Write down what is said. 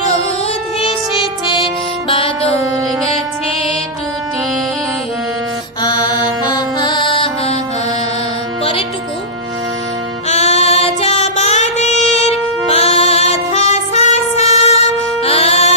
রোদ এসেছে, বাদল গেছে টুটি, আহা হা হা হা। পরেরটুকু। আজ আমাদের বাধা সাসা।